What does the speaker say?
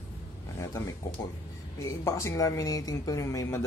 Ito may kuko eh. May iba kasing laminating film yung may